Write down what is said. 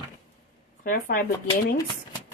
Clarify beginnings.